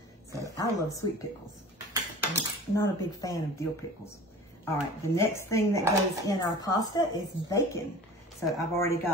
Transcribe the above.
So I love sweet pickles. I'm not a big fan of dill pickles. All right, the next thing that goes in our pasta is bacon. So I've already got